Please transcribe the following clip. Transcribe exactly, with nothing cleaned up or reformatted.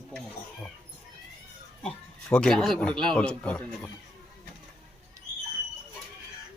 Okay. கொடுக்கலாம், அவ்வளோ.